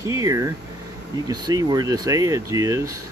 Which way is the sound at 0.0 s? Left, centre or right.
Centre.